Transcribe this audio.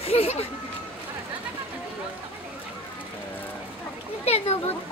見て、登っ